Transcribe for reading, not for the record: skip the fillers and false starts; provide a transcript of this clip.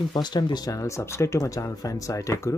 First time this channel, subscribe to my channel friends, iTech Guru.